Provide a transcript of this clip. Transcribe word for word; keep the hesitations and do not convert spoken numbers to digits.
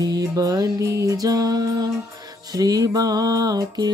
बलि जाओ श्री बाके।